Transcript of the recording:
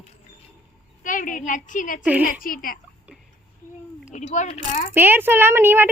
அக்கா, இப்படி நச்சி நச்சி நச்சிட்டேன். இப்படி போட்டுக்கலாம். பேர் சொல்லாம நீ.